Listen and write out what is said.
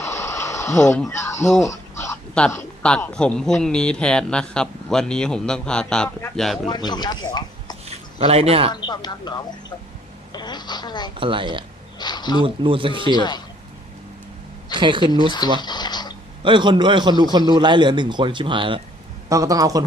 ผมผู้ ตัดผมพรุ่งนี้แทนนะครับ วันนี้ผมต้องพาตายายไปโรงพยาบาล อะไรเนี่ย ชอบนัดเหรอ อะไร อะไรอะ นูสเคป ใครคือนูสวะ เอ้ยคนดูเอ้ยคนดูไลฟ์เหลือหนึ่งคนชิบหายแล้วต้องเอาคน